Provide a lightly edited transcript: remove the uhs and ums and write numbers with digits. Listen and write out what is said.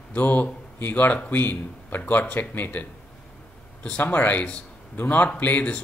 Though he got a queen but got checkmated. To summarize, do not play this